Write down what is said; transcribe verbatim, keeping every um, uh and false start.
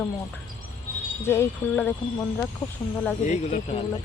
মোট। যে এই ফুলগুলো দেখুন বন্ধুরা, খুব সুন্দর লাগে দেখতে এই ফুলগুলো।